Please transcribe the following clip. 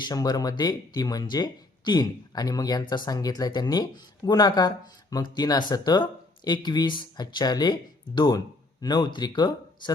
100मध्ये ती म्हणजे 3. आणि मग यांचा सांगितलाय त्यांनी गुणाकार. मग 3 सत 21, हातचे आले 2, 9 त्रिक.